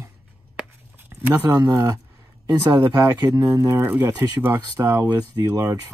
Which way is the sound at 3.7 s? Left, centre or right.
Right.